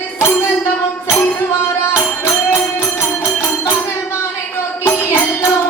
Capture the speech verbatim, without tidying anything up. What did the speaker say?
சிவதவம் செய்து வாரா. பகவானை நோக்கி எல்லோ.